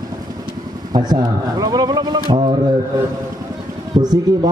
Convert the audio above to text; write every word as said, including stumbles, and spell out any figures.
अच्छा, बोलो बोलो बोलो बोलो। और खुशी की बात।